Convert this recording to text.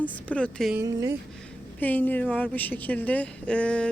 Proteinli peynir var bu şekilde.